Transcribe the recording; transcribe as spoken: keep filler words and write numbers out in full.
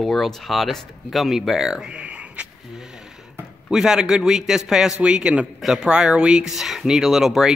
World's hottest gummy bear. We've had a good week this past week and the, the prior weeks. Need a little break.